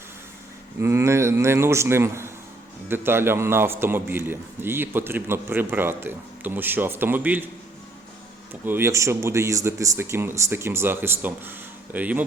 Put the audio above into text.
Ненужним деталям на автомобілі. Її потрібно прибрати, тому що автомобіль, якщо буде їздити з таким захистом, йому